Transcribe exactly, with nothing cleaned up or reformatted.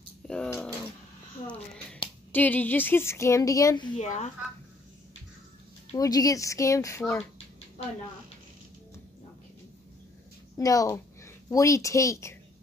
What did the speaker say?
Oh. Dude, did you just get scammed again? Yeah. What'd you get scammed for? Oh, no. No, I'm kidding. No. What'd he take?